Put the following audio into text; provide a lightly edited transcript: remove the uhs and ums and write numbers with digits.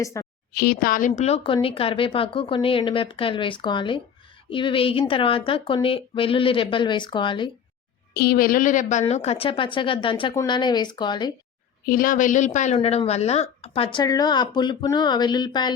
చేస్తాను. ఈ తాలింపులో కొన్ని కరివేపాకు, కొన్ని ఎండుమిరపకాయలు వేసుకోవాలి. ఇవి వేగిన తర్వాత కొన్ని వెల్లుల్లి రెబ్బలు వేసుకోవాలి. ఈ వెల్లుల్లి రెబ్బలను కచ్చపచ్చగా దంచకుండానే వేసుకోవాలి. ఇలా వెల్లుల్లిపాయలు ఉండడం వల్ల పచ్చడిలో ఆ పులుపును ఆ వెల్లుల్లిపాయలు.